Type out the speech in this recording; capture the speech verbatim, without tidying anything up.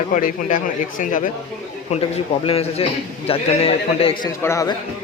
তারপর এই ফোনটা এখন এক্সচেঞ্জ হবে। ফোনটা কিছু প্রবলেম এসেছে, যার জন্যে ফোনটা এক্সচেঞ্জ করা হবে।